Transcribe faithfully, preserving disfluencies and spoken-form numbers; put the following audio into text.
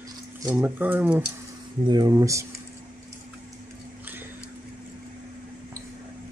Вмикаємо, дивимось.